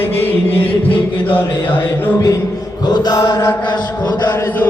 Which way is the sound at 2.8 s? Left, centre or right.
Left.